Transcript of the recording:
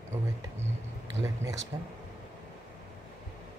Wait, let me explain.